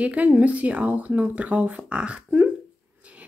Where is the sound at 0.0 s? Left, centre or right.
Right.